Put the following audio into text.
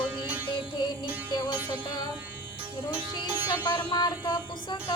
ही तेथे नित्य वसत. ऋषीस परमार्थ पुसत.